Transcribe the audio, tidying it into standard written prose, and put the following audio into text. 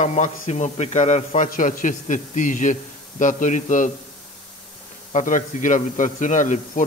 Maximă pe care ar face aceste tije datorită atracției gravitaționale.